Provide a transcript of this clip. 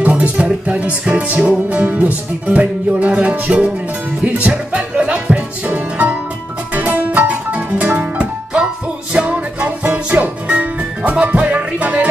Con esperta discrezione, lo stipendio, la ragione, il cervello e la pensione. Confusione, confusione, ma poi arriva.